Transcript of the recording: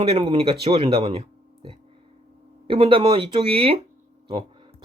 되는 부분이니까 지워준다면요. 네. 이거 본다면 이쪽이.